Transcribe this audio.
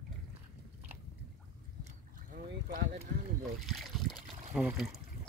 Ini kelalen anu, Bro. Apa?